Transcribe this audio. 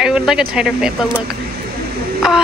I would like a tighter fit, but look. Oh,